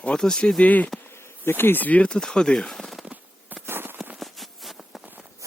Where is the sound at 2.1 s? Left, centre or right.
Centre.